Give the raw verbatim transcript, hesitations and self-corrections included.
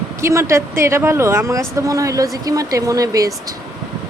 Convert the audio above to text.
কিমাটাতে এটা ভালো, আমার কাছে তো মনে হইলো যে কিমাটাই মনে হয় বেস্ট।